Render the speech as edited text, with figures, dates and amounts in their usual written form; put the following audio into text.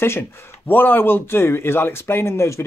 What I will do is I'll explain in those videos.